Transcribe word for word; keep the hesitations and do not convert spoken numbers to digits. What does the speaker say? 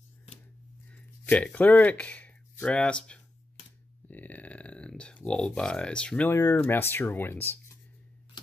Okay, Cleric, Grasp, and Lullabies Familiar, Master of Winds.